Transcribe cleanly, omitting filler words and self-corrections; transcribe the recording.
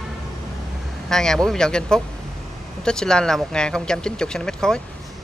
2400 vòng trên phút. Dung tích xi lanh là 1090 cm khối.